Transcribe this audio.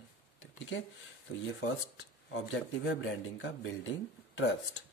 ठीक है, तो ये फर्स्ट ऑब्जेक्टिव है ब्रांडिंग का, बिल्डिंग ट्रस्ट।